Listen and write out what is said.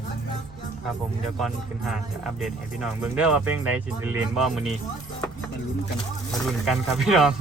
ครับผมเดี๋ยวก่อนขึ้นหานจะอัปเดตให้พี่น้องเบิ่งเด้อว่าเป็นไดสิได้เรียนบ่มื้อนี้ มาลุ้นกัน มาลุ้นกันครับพี่น้อง